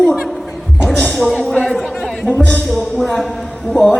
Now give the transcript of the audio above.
ดไม่ได้เกี่ยวกูเลยมึงไม่ได้เกี่ยวกับกูนะกูบอกว่า